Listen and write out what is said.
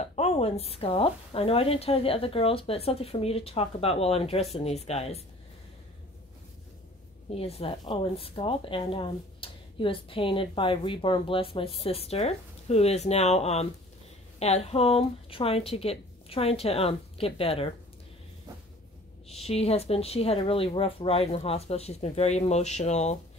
Owen sculpt. I know I didn't tell you the other girls, but it's something for me to talk about while I'm dressing these guys. He is that Owen sculpt, and he was painted by Reborn Bless, my sister, who is now at home trying to get better. She had a really rough ride in the hospital. She's been very emotional.